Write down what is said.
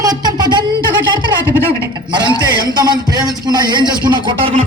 మొత్తం పొద్దంతా కొట్లాడితే రాత్రి పొద్దు ఒకటే కదా. మరంతే, ఎంతమంది ప్రేమించుకున్నా ఏం చేసుకున్నా కొట్టాడుకున్నా.